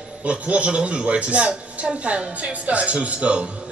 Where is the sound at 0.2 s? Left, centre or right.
Right.